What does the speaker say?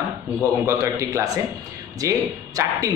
গত একটি ক্লাসে যে চারটি।